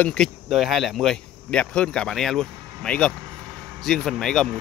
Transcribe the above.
Tân kịch đời 2010, đẹp hơn cả bản E luôn. Máy gầm, riêng phần máy gầm của